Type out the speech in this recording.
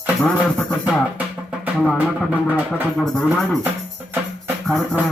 ದೂರ ಇರ್ತಕ್ಕಂಥ ನಮ್ಮ ಅಣ್ಣ ತಮ್ಮಂದಿರ, ಅಕ್ಕ ತಂಗಿಯರು ದಯಮಾಡಿ ಕಾರ್ಯಕ್ರಮ.